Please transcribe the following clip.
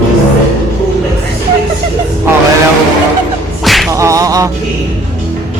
ออกเลยเร็ว เอาเอาเอาเอา